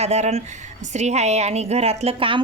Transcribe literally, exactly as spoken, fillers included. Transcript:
साधारण स्त्री आहे आणि घरातलं काम.